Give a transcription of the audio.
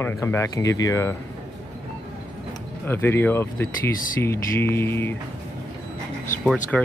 I want to come back and give you a video of the TCG sports car.